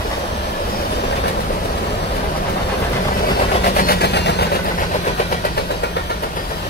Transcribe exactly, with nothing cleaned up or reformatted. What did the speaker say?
(no speech)